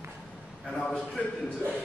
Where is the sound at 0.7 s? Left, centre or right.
Centre.